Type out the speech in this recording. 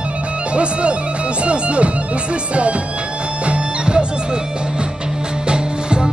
Hızlı, hızlı, hızlı, hızlı istiyor abi. Biraz hızlı.